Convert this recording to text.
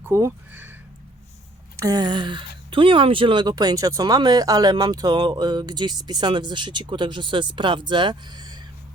Tu nie mam zielonego pojęcia, co mamy, ale mam to gdzieś spisane w zeszyciku, także sobie sprawdzę.